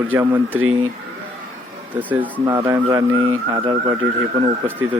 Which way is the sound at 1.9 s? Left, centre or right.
Centre.